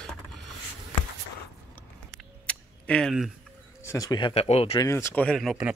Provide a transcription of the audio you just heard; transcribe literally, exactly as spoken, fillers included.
And since we have that oil draining, let's go ahead and open up.